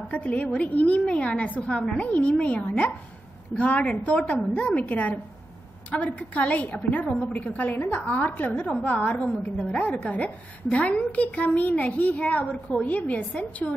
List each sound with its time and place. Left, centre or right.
0.1 s a woman's voice: left